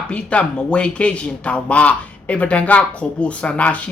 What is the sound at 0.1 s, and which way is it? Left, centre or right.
Speech, left.